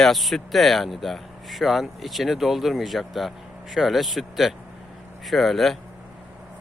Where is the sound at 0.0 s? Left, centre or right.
Centre.